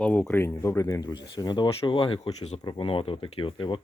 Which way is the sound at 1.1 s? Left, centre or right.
Left.